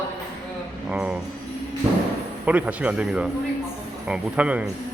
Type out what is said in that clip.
허리 다치면 안 됩니다. 못하면.